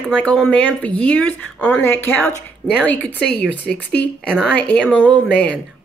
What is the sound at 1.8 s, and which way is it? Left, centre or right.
Speech, left.